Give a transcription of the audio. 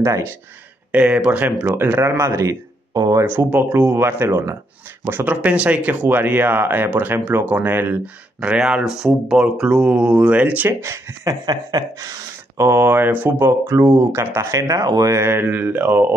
Entendáis. Por ejemplo, el Real Madrid o el Fútbol Club Barcelona. ¿Vosotros pensáis que jugaría, por ejemplo, con el Real Fútbol Club Elche? ¿O el Fútbol Club Cartagena? ¿O